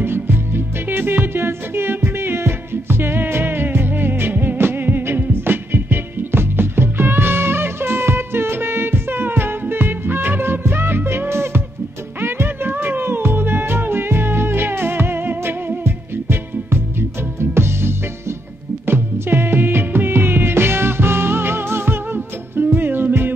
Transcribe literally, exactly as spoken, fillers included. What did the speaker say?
If you just give me a chance. I try to make something out of nothing, and you know that I will, yeah. Take me in your arms and reel me.